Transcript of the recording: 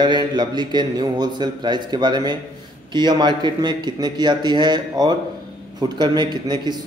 And lovely के new wholesale price के बारे में कि यह मार्केट में कितने की आती है और फुटकर में कितने की।